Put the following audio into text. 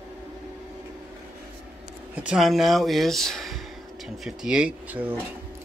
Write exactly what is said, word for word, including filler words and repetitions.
The time now is ten fifty-eight, so.